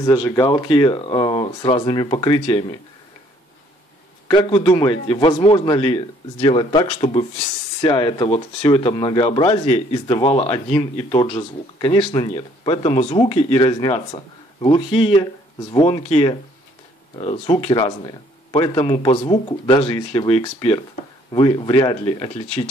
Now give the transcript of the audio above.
Зажигалки с разными покрытиями. Как вы думаете, возможно ли сделать так, чтобы все это многообразие издавало один и тот же звук? Конечно, нет. Поэтому звуки и разнятся. Глухие, звонкие, звуки разные. Поэтому по звуку, даже если вы эксперт, вы вряд ли отличите.